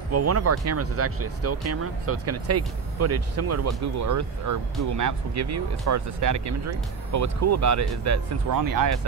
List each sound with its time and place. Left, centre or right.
0.1 s speech: right